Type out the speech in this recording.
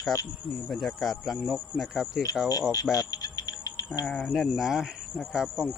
ครับนี่บรรยากาศรังนกนะครับที่เขาออกแบบ แน่นหนานะครับป้อง